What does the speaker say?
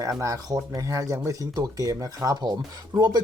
อนาคตนะฮะยังไม่ทิ้งตัวเกมนะครับผมรวมไป